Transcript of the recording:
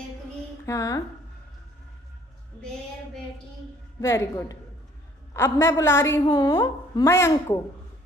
हाँ, बेर, बेटी। Very good. अब मैं बुला रही हूँ मयंक को।